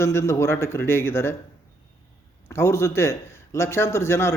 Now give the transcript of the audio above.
ಹೋರಾಟಕ್ಕೆ ರೆಡಿಯಾಗಿದ್ದಾರೆ. ಅವ್ರ ಜೊತೆ ಲಕ್ಷಾಂತರ ಜನ.